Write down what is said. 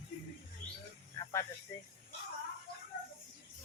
Apat ase.